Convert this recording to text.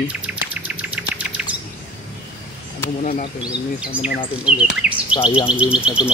Ano muna natin, linisan muna natin ulit. Sayang linis na ito.